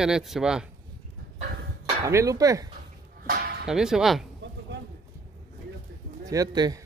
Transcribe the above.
Este se va. También Lupe. También se va. 7.